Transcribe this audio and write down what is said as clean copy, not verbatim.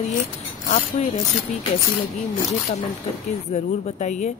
आपको ये रेसिपी कैसी लगी मुझे कमेंट करके ज़रूर बताइए।